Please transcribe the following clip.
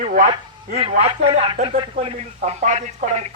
ఈ వాక్యాన్ని అడ్డం పెట్టుకొని మీరు సంపాదించుకోవడానికి.